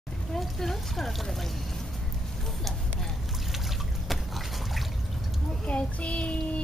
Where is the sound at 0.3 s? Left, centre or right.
Centre.